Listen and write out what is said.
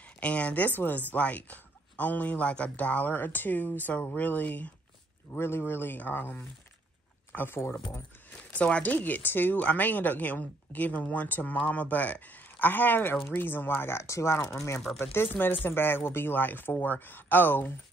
And this was like only like $1 or $2. So really, really, really affordable. So I did get two. I may end up giving one to Mama, but I had a reason why I got two. I don't remember. But this medicine bag will be like for, oh,